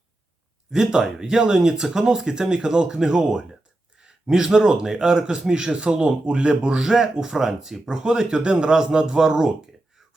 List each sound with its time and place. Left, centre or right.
0.7 s a man's voice: centre